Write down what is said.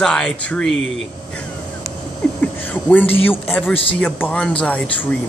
Bonsai tree. When do you ever see a bonsai tree,